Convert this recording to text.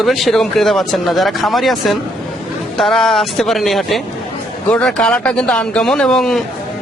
করবেন সেরকম ক্রেতা পাচ্ছেন না। যারা খামারি আছেন তারা আসতে পারেন এই হাটে। গরুটার কালারটা কিন্তু আনকমন এবং